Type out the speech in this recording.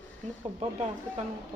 Ano ka ba? Bakit? Anong